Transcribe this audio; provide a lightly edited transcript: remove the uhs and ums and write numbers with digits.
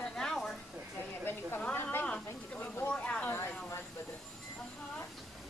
An hour. Yeah, when you come down, bring it, bring it. More out. Much better.